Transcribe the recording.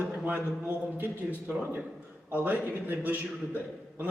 Приймає допомогу не тільки від сторонніх, але і від найближчих людей. Вона